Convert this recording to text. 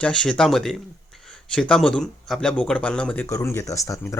शेतामधून आपल्या बोकड पालनामध्ये करून घेत असतात मित्रांनो.